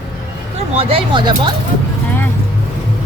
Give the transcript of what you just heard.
তোর মজাই মজা বল। হ্যাঁ।